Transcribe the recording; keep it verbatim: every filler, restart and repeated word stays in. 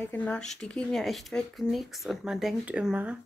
Genascht. Die gehen ja echt weg wie nix und man denkt immer,